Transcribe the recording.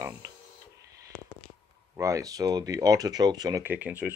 Right, so the auto choke's gonna kick in, so it's